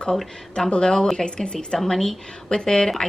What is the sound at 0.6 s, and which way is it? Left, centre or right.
Speech, left.